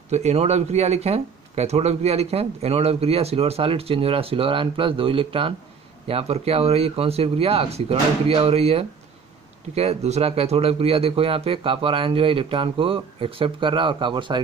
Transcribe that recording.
तो एनोड अभिक्रिया लिखें, कैथोड अभिक्रिया लिखें। तो एनोड अभिक्रिया silver solid change हो रहा है silver ion plus 2 electron. यहाँ पर क्या हो रही है, कौन सी अभिक्रिया, ऑक्सीकरण अभिक्रिया हो रही है, ठीक है। दूसरा कैथोड अभिक्रिया देखो, यहाँ पे कॉपर आयन जो है इलेक्ट्रॉन को एक्सेप्ट कर रहा है और कॉपर सॉलिड।